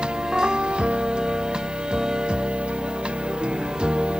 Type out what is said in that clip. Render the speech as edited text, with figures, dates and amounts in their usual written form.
(no speech)